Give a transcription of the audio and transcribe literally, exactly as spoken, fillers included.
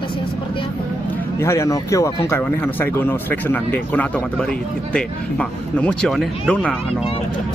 Yang seperti apa? やはりあの今日は今回はね、あの最後のセレクションなんで、この後またバリ行って、まあ、のもちはね、どんなあの。